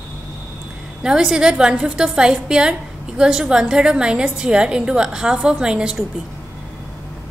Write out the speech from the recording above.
Now we see that 1/5 of 5pr equals to 1/3 of minus 3r into half of minus 2p.